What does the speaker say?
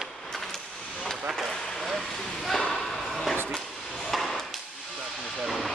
Rebecca. Steve. Scratching his head.